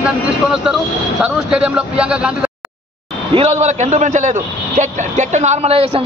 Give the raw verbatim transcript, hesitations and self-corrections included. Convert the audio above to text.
తీసుకొని వస్తారు. సరూర్ స్టేడియంలో ప్రియాంక గాంధీ ఈ రోజు వరకు ఎందుకు పెంచలేదు? TET TET normalisation.